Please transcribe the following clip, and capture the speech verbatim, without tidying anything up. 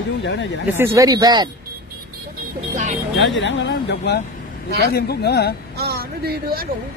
Chú chở này This is very bad. Chở gì đẳng lên năm chục mà. Chở thêm cúc nữa hả? Ờ, nó đi nữa đủ.